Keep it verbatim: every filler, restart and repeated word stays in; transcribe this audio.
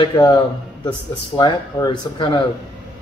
Like uh, the, a slant or some kind of.